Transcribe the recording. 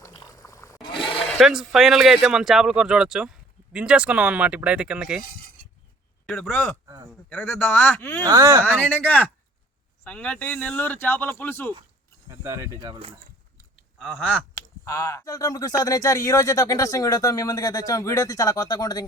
Friends, ఫైనల్గా అయితే మన చేపల కూర చూడొచ్చు, దించేసుకున్నాం అనమాట ఇప్పుడైతే కిందకి. చూడు బ్రో, ఎరగదిద్దామా? ఇంకా సంగటి నెల్లూరు చేపల పులుసు. పెద్దారెడ్డి చేపల పులుసు. ఆహా. Welcome to Krishna nature. ఈ రోజు అయితే ఒక ఇంట్రెస్టింగ్ వీడియోతో మీ ముందుకు అయితే వచ్చాం. వీడియో అయితే చాలా కొత్తగా ఉంటుంది.